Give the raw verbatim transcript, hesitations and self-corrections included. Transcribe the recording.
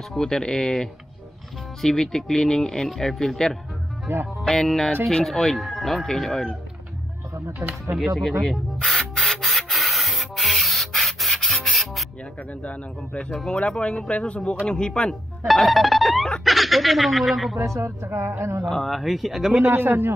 Scooter eh C V T cleaning and air filter. Yeah. And uh, change, change oil, no? Change oil. Baka matalsikan. Sige, sige, sige. Yan ang kagandahan ng compressor. Kung wala po kayong compressor, subukan yung hipan. Pwede naman walang compressor, tsaka ano lang. Ah, uh, gamitin nyo.